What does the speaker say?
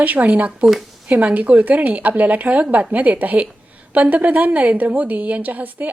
आकाशवाणी नागपूर. हेमांगी कुलकर्णी आपल्याला ठळक बातम्या देत आहे. पंतप्रधान नरेंद्र मोदी यांच्या हस्ते.